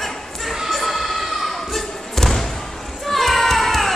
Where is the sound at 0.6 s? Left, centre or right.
Centre.